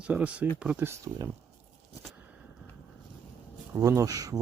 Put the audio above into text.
Зараз і протестуємо. Воно ж.